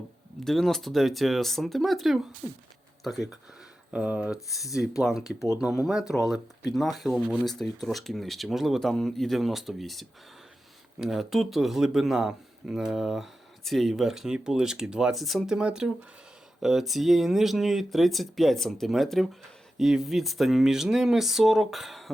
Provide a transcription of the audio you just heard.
99 см, так як ці планки по 1 метру, але під нахилом вони стають трошки нижче. Можливо, там і 98. Тут глибина цієї верхньої полички 20 см, цієї нижньої 35 см. І відстань між ними 40.